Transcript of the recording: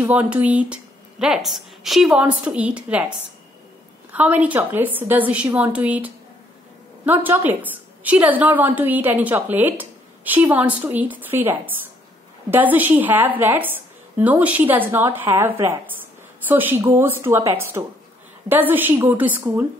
Want to eat? Rats. She wants to eat rats. How many chocolates does she want to eat? Not chocolates. She does not want to eat any chocolate. She wants to eat 3 rats. Does she have rats? No, she does not have rats. So she goes to a pet store. Does she go to school?